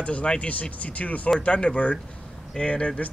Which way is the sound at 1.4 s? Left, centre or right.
Left.